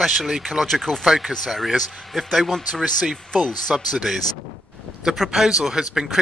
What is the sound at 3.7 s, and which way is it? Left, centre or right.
Speech, centre.